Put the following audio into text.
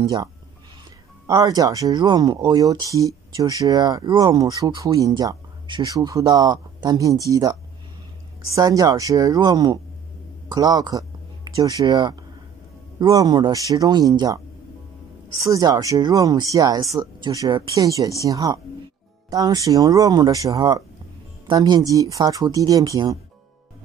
角。二角是 ROM OUT，就是 ROM 输出引脚，是输出到单片机的。三角是 ROM clock，就是 ROM 的时钟引脚。四角是 ROM CS，就是片选信号。当使用 ROM 的时候，单片机发出低电平。